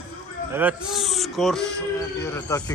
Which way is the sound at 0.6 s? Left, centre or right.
Centre.